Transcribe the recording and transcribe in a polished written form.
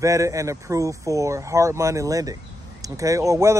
Vetted and approved for hard money lending, okay? Or whether